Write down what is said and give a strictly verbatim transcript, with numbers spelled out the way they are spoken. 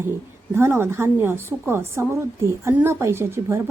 धन, धान्य, सुख, समृद्धी, अन्न, पैशाची भरभर.